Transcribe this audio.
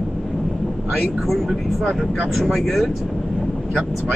Ein Coin beliefert, das gab schon mal Geld. Ich habe zwei.